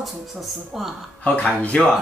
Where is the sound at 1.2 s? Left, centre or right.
Left.